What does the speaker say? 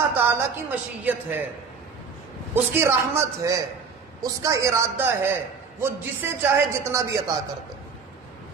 ताला की मशीयत है, उसकी रहमत है, उसका इरादा है, वो जिसे चाहे जितना भी अता करते।